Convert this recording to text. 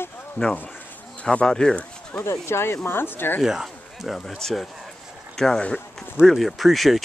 No. How about here? Well, that giant monster. Yeah, that's it. God, I really appreciate